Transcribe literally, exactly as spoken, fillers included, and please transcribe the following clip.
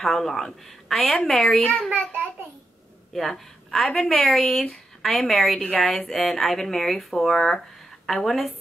How long? I am married. Yeah, I've been married. I am married, you guys, and I've been married for, I want to